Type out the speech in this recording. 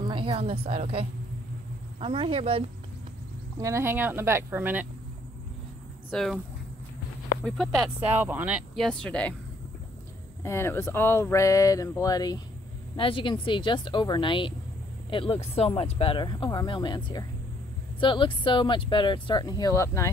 I'm right here on this side, okay? I'm right here, bud. I'm gonna hang out in the back for a minute. So we put that salve on it yesterday and it was all red and bloody. And as you can see, just overnight, it looks so much better. Oh, our mailman's here. So it looks so much better. It's starting to heal up nice.